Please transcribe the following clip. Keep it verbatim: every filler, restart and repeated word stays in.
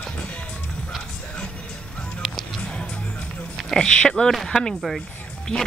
A shitload of hummingbirds. Beautiful.